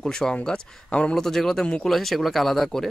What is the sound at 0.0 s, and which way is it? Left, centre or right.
Speech, centre.